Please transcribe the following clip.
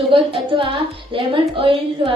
સુગંધ અથવા lemon oil.